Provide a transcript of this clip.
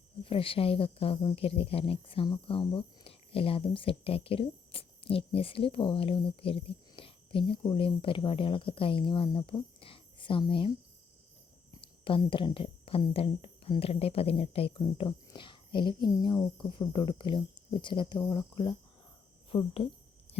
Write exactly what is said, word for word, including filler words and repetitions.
ഫ്രഷായി വെക്കാമെന്ന് കരുതി. കാരണം എക്സാമൊക്കെ ആകുമ്പോൾ എല്ലാതും സെറ്റാക്കിയൊരു നീറ്റ്നെസ്സിൽ പോകാമല്ലോ എന്ന് കരുതി. പിന്നെ കുളിയും പരിപാടികളൊക്കെ കഴിഞ്ഞ് വന്നപ്പോൾ സമയം പന്ത്രണ്ട് പന്ത്രണ്ട് പന്ത്രണ്ട് പതിനെട്ടായിക്കണം കേട്ടോ. അതിൽ പിന്നെ ഓൾക്ക് ഫുഡ് കൊടുക്കലും ഉച്ചക്കത്തോളമൊക്കെയുള്ള ഫുഡ്.